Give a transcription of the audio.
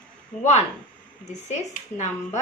1. This is number.